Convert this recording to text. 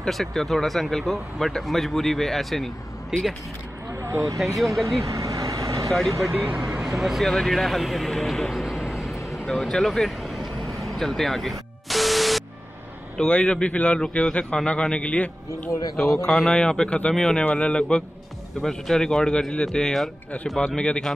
कर सकते हो थोड़ा सा अंकल को, बट मजबूरी में ऐसे नहीं, ठीक है। तो thank you uncle जी, साड़ी बड़ी समस्या का जेह्ड़ा हल करी ओड़ेआ। तो चलो फिर चलते हैं आगे। तो गाइस अभी फ़िलहाल रुके हुए थे खाना खाने के लिए, तो खाना यहाँ पे ख़त्म ही होने वाला है लगभग, तो मैं सोचा रिकॉर्ड कर ही लेते हैं यार, ऐसे बाद में क्या दिखाना।